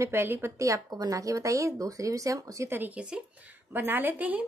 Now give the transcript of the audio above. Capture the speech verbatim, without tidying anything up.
पहली पत्ती आपको बना के बताइए, दूसरी भी से हम उसी तरीके से बना लेते हैं।